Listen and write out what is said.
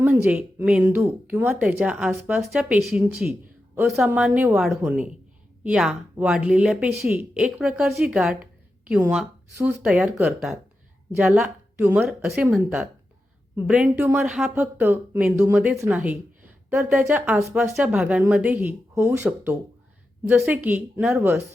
म्हणजे मेंदू किंवा त्याच्या आसपासच्या पेशींची असामान्य वाढ होणे. या वाढलेल्या पेशी एक प्रकारची गाठ किंवा सूज तयार करतात, ज्याला ट्यूमर असे म्हणतात. ब्रेन ट्यूमर हा फक्त मेंदूमध्येच नाही, तर त्याच्या आसपासच्या भागांमध्येही होऊ शकतो, जसे की नर्वस.